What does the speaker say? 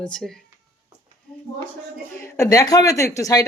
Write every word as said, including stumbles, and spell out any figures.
আছে, দেখাবে তো একটু সাইড।